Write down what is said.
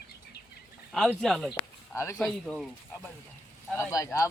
આવશે હાલ જ. આવે છે. કઈ દીધું. આ બાજુ. આ બાજુ.